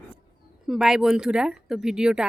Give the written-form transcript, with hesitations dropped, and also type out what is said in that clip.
By বন্ধুরা, তো ভিডিওটা।